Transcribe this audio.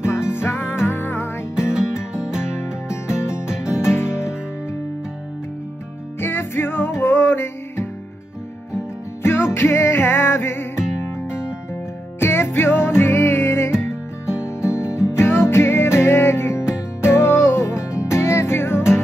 My time. If you want it, you can have it. If you need it, you can make it. Oh, if you